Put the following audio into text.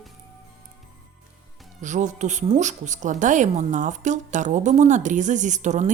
Жовту смужку складаємо навпіл та робимо надрізи зі сторони.